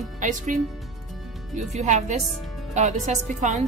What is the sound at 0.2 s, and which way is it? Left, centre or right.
Speech, right.